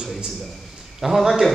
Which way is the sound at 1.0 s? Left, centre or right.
Centre.